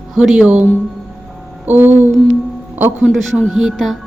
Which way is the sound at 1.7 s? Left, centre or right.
Right.